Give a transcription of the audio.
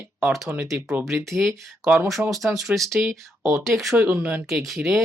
অর্থনৈতিক প্রবৃদ্ধি, কর্মসংস্থান সৃষ্টি ও টেকসই উন্নয়নকে ঘিরে।